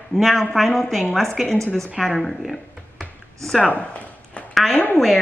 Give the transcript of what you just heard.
Now, final thing, let's get into this pattern review. So I am